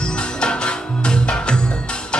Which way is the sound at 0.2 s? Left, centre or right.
Left.